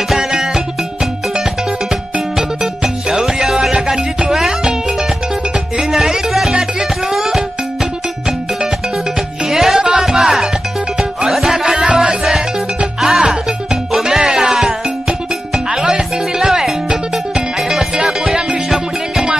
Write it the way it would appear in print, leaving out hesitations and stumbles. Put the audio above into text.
Sana. Shauri ya wanakatitu eh? Inaitwa Katitu. Ye papa. Osakana wote. Ah, Omera. Aloisi Ndilewe. Alikosia kuya Bishop Ndingi.